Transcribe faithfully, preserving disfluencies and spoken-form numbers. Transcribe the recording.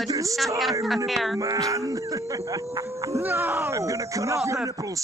This time, nipple man. No! I'm gonna cut off your nipples.